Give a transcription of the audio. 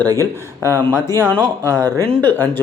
ரயில் மத்தியானம் 2:05.